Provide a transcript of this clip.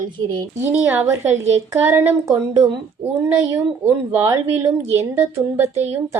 சொல்கிறேன். இனி அவர்கள் எக்காரணம் கொண்டும் உன்னையும் உன் வாழ்விலும் எந்த துன்பத்தையும்.